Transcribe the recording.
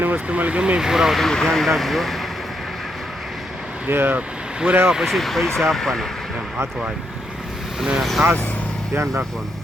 વસ્તુમાં ગમે એ પુરાવો, તમે ધ્યાન રાખજો જે પુરાવા પછી જ પૈસા આપવાના એમ હાથો હાથ, અને ખાસ ધ્યાન રાખવાનું.